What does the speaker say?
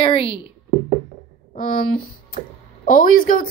Always go to